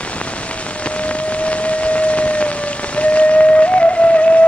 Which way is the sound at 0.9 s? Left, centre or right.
Left.